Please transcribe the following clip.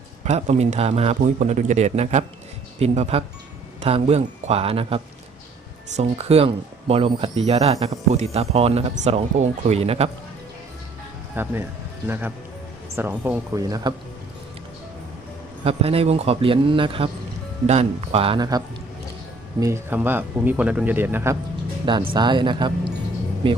พระปมินทามหาภูมิพลอดุลยเดชนะครับ พินพระพักตร์ทางเบื้องขวานะครับ ทรงเครื่องบรมขัตติยราชนะครับภูติตาภรณ์นะครับ สรองพระองค์ขลุ่ยนะครับ ครับเนี่ยนะครับ สรองพระองค์ขลุ่ยนะครับ ครับภายในวงขอบเหรียญนะครับ ด้านขวานะครับ มีคำว่าภูมิพลอดุลยเดชนะครับ ด้านซ้ายนะครับ มี